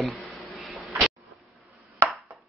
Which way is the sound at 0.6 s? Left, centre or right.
Centre.